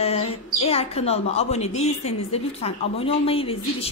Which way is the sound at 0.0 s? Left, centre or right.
Centre.